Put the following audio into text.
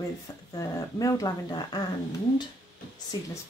With the milled lavender and seedless.